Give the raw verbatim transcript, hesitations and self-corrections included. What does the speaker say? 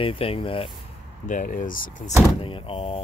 Anything that that is concerning at all.